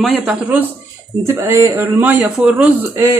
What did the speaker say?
المية بتاعت الرز بتبقى إيه المية فوق الرز.